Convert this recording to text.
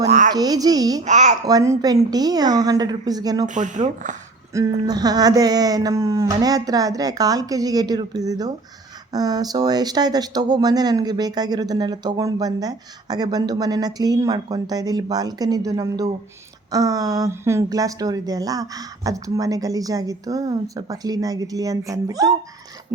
1 kg 120, 100 ರುಪೀಸ್ಗೇನೋ ಕೊಟ್ಟರು. ಅದೇ ನಮ್ಮ ಮನೆ ಹತ್ರ ಆದರೆ ಕಾಲು ಕೆಜಿಗೆ 80 ರುಪೀಸ್ ಇದು. ಸೊ ಎಷ್ಟಾಯ್ತು ಅಷ್ಟು ತೊಗೊಬಂದೆ, ನನಗೆ ಬೇಕಾಗಿರೋದನ್ನೆಲ್ಲ ತೊಗೊಂಡು ಬಂದೆ. ಹಾಗೆ ಬಂದು ಮನೇನ ಕ್ಲೀನ್ ಮಾಡ್ಕೊತಾ ಇದ್ದೆ. ಇಲ್ಲಿ ಬಾಲ್ಕನಿದು ನಮ್ಮದು ಗ್ಲಾಸ್ ಡೋರ್ ಇದೆಯಲ್ಲ, ಅದು ತುಂಬಾ ಗಲೀಜಾಗಿತ್ತು. ಸ್ವಲ್ಪ ಕ್ಲೀನಾಗಿರಲಿ ಅಂತ ಅಂದ್ಬಿಟ್ಟು.